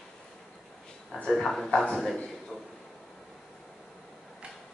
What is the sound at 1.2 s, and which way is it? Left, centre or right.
Speech, centre.